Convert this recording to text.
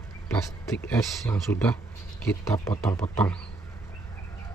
plastik es yang sudah kita potong-potong.